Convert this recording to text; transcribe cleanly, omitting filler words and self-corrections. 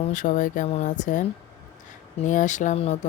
সবাই কেমন আছেন? নিয়ে আসলাম নতুন।